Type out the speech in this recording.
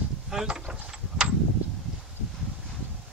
Uit.